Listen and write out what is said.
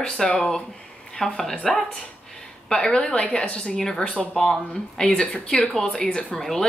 So how fun is that? But I really like it as just a universal balm. I use it for cuticles, I use it for my